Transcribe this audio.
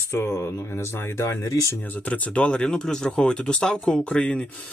Ну, я не знаю, ідеальне рішення за 30 доларів. Ну, плюс враховуйте доставку в Україні.